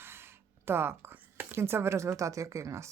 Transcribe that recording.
Так, кінцевий результат який в нас?